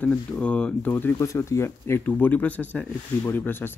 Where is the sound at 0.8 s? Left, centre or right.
Left.